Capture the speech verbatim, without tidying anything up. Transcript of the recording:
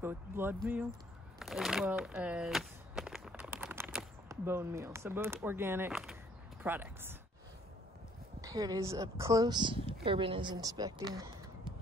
Both blood meal as well as bone meal. So both organic products. Here it is up close. Urban is inspecting.